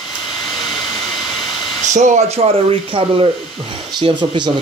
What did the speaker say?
So I try to recalibrate. See, I'm so pissed off.